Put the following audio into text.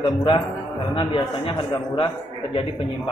Murah, karena biasanya harga murah terjadi penyimpangan.